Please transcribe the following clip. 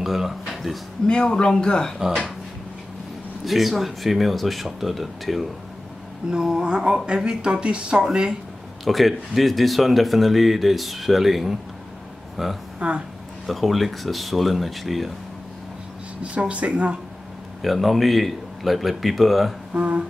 Lah, this. Male longer. Ah. This one. Female also shorter the tail. No, oh, every tortoise short leh. Okay, this one definitely there is swelling. The whole legs are swollen actually. Yeah. So sick, huh? Yeah, normally like people.